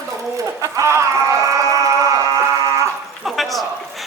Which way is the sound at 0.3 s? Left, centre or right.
Right.